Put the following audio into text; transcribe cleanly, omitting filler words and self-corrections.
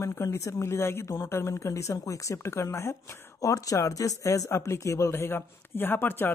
And condition मिल जाएगी, दोनों term and condition को एक्सेप्ट करना है और charges as applicable रहेगा। यहाँ पर।